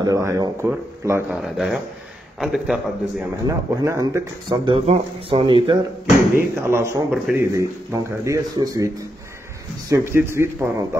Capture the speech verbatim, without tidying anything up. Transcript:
اللي راهي en cours، placard هدايا. عندك طاقة deuxième هنا، وهنا عندك salle de bain sanitaire uni تاع la chambre privée. Donc هذه c'est suite، c'est petite suite parentale.